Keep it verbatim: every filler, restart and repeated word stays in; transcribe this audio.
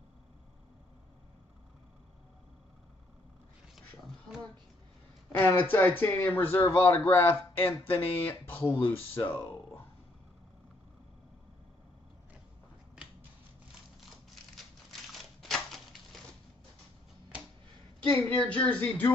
Sean Hummock. And a titanium reserve autograph, Anthony Peluso. Game Gear jersey dual.